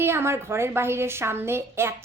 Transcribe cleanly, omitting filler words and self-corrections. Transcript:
আমার ঘরের বাহিরের সামনে এত।